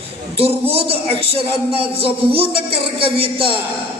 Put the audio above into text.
दुर्बोध अक्षरांना जमवून कर कविता.